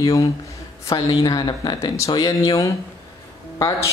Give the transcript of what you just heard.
Yung file na hinahanap natin. So, yan yung patch.